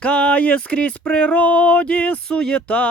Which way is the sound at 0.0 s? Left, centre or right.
Left.